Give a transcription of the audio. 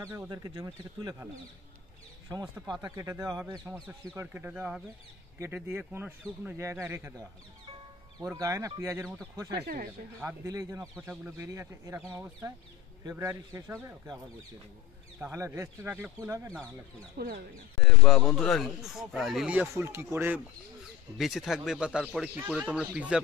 হবে, ওদেরকে জমি থেকে তুলে ফেলা হবে, সমস্ত পাতা কেটে দেওয়া হবে, সমস্ত শিকড় কেটে দেওয়া হবে, কেটে দিয়ে কোনো শুকনো জায়গায় রেখে দেওয়া হবে। ওর গায়ে না পেঁয়াজের মতো খোসা এসে যাবে, হাত দিলেই যেন খোসাগুলো বেরিয়ে আসে, এরকম অবস্থায় ফেব্রুয়ারি শেষ হবে, ওকে আবার বসিয়ে দেবো। তাহলে রেস্ট রাখলে ফুল হবে, না হলে ফুল হবে না। বা বন্ধুরা, লিলিয়া ফুল কি করে বেঁচে থাকবে বা তারপরে কি করে তোমরা প্রিজার্ভ।